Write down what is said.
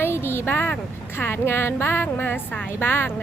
ไม่ดีบ้าง ขาดงานบ้างมาสายบ้าง